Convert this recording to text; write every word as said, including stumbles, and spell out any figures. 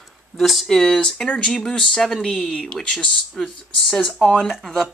This is Energy Boost seventy, which is says on the